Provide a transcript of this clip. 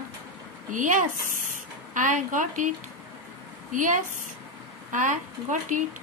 Yes, I got it. Yes, I got it.